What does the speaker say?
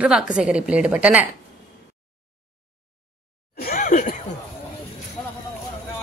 வாக்கு சேகரிப்பில் ஈடுபட்டனர்.